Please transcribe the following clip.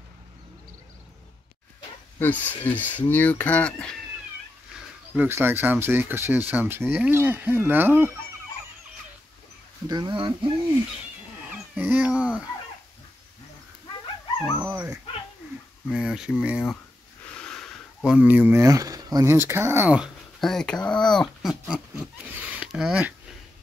This is new cat. Looks like Samsi, because she's Samsi. Yeah, hello. I don't know. Hey. Yeah. Oi. Meow, she meow. One new meow. And here's cow. Hey, cow.